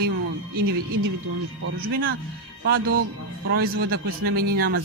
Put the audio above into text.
Imamo individualnih porudžbina, pa do proizvoda koji su namenjeni nama.